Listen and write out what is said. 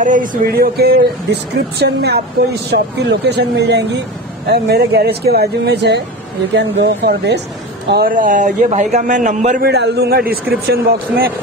अरे इस वीडियो के डिस्क्रिप्शन में आपको इस शॉप की लोकेशन मिल जाएंगी, मेरे गैरेज के बाजू में है, you can go for this. और ये भाई का मैं नंबर भी डाल दूंगा डिस्क्रिप्शन बॉक्स में।